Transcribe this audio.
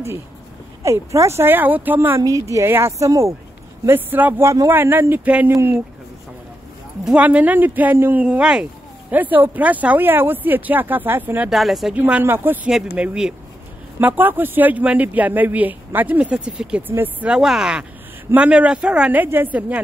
Hey, pressure yɛ a wotɔ maa me deɛ, ɛyɛ asɛm o. Mesrɛ, boa me wae na nipa ani nwu. Boa me na nipa ani nwu wae. Ɛsɛ wo pressure woyɛ a wosi etua aka $500. Adwuma no makɔsua bi mawie. Makɔ akɔsua adwuma no bi a mawie. Magye me certificate. Mesrɛ wo a, ma me referral na agency nya.